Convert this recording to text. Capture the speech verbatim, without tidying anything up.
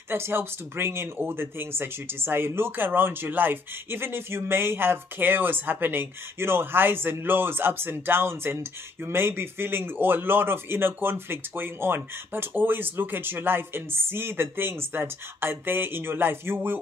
That helps to bring in all the things that you desire. Look around your life, even if you may have chaos happening, you know, highs and lows, ups and downs, and you may be feeling a lot of inner conflict going on, but always look at your life and see the things that are there in your life. You will.